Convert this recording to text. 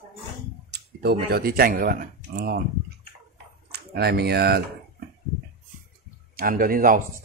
Tôm mà cho tí chanh vào các bạn này, nó ngon. Cái này mình ăn cho tí rau.